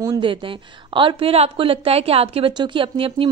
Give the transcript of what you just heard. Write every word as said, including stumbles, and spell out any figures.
देते हैं और फिर आपको लगता है कि आपके बच्चों की अपनी अपनी।